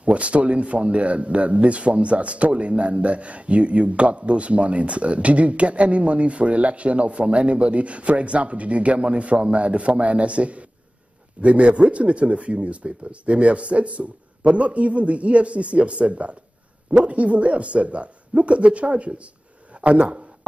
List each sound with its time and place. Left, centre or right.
0.0 s a man's voice: right